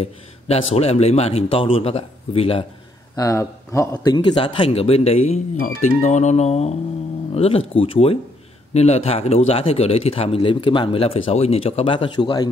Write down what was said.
Đa số là em lấy màn hình to luôn bác ạ, bởi vì là họ tính cái giá thành ở bên đấy, họ tính nó rất là củ chuối, nên là thà cái đấu giá theo kiểu đấy thì thà mình lấy một cái màn 15,6 inch này cho các bác, các chú, các anh.